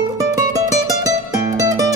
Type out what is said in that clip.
(no speech)